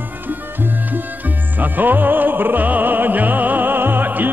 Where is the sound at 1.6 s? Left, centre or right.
Right.